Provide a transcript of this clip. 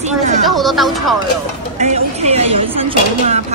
我哋食咗好多兜菜喎。 OK 啊，養生草啊嘛。